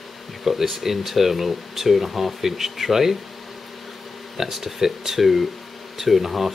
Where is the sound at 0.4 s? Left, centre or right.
Centre.